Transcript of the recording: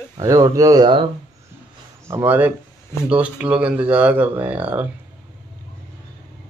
अरे उठ जाओ यार, हमारे दोस्त लोग इंतजार कर रहे हैं यार।